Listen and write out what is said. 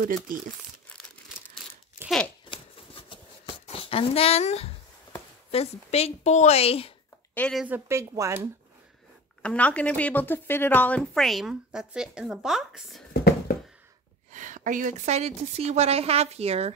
These. Okay. And then this big boy, it is a big one. I'm not going to be able to fit it all in frame. That's it in the box. Are you excited to see what I have here?